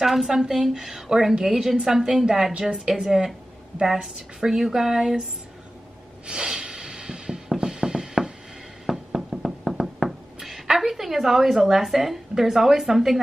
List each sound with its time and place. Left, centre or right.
0.0 s speech: centre
0.4 s a woman's voice: centre
2.7 s a woman's voice: right
6.2 s a sound: right
7.4 s music: right
8.8 s knock: centre
10.8 s a sound: centre
11.5 s speech: centre